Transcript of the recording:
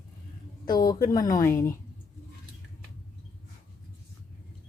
โตขึ้นมาหน่อยนี่